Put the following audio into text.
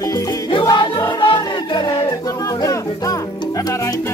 Iwanyuna ni tere.